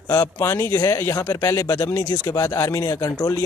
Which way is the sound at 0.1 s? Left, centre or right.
Left.